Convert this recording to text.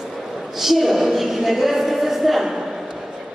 Щиро, Никита Грасс, Казахстан.